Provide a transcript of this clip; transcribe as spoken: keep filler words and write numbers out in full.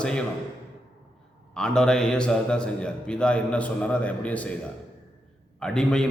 செய்யணும். ஆண்டவராக இயேசு அதை தான் செஞ்சார். பிதா என்ன சொன்னாரோ அதை அப்படியே செய்தார். அடிமையின்.